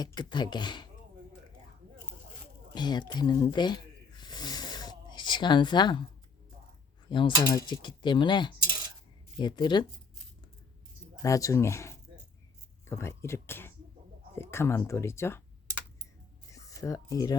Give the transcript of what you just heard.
깨끗하게 해야 되는데 시간상 영상을 찍기 때문에 얘들은 나중에 이거 봐, 이렇게 새카만 돌이죠. 그래서 이런.